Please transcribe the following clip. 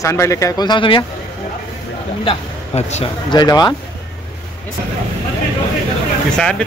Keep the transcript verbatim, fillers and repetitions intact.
किसान भाई लेके आए, कौन सा भैया? अच्छा, जय जवान। किसान भी।